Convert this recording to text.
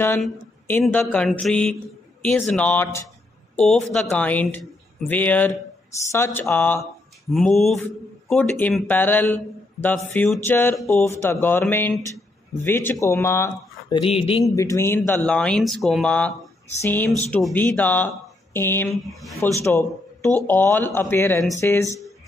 In the country is not of the kind where such a move could imperil the future of the government, which, reading between the lines, seems to be the aim. To all appearances,